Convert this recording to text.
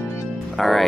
All right.